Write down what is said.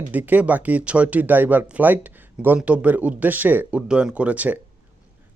দিকে বাকি ৬টি ডাইভার্ট ফ্লাইট গন্তব্যের উদ্দেশ্যে উড্ডয়ন করেছে।